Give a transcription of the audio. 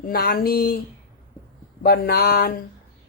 নানি বা নান।